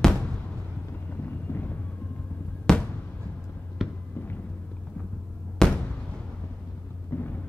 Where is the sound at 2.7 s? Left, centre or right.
Centre.